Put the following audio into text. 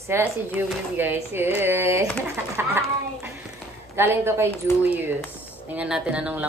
Sila si Julius, guys. Galing to kay Julius. Tingnan natin anong laman.